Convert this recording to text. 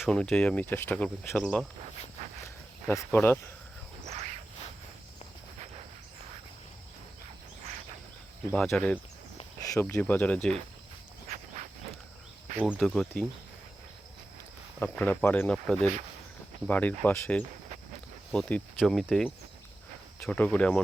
অনুযায়ী আমি চেষ্টা করব ইনশাল্লাহ কাজ করার। বাজারের সবজি বাজারে যে ঊর্ধ্বগতি, আপনারা পারেন আপনাদের বাড়ির পাশে পতিত জমিতে ছোট করে এমন।